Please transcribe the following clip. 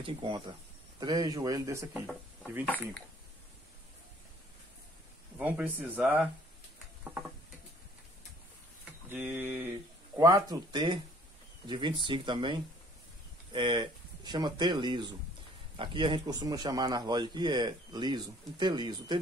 Gente encontra três joelhos desse aqui, de 25. Vão precisar de 4T de 25 também, chama T liso. Aqui a gente costuma chamar nas lojas aqui é liso, um T liso. T.